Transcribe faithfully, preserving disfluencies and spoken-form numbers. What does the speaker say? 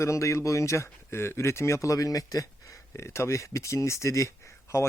Yıl boyunca e, üretim yapılabilmekte. E, tabii bitkinin istediği hava